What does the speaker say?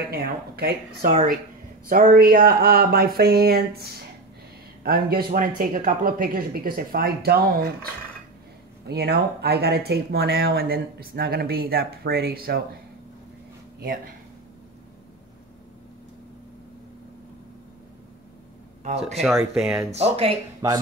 Now, okay? Sorry. Sorry, my fans. I just want to take a couple of pictures because if I don't, you know, I got to take one out and then it's not going to be that pretty. So, yeah. Okay. Sorry, fans. Okay. My